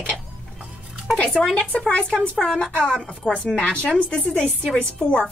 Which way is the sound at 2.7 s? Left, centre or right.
Left.